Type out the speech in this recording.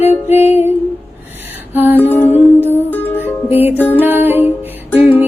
প্রেম, আনন্দ বেদনায়।